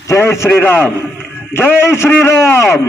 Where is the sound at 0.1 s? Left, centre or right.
Left.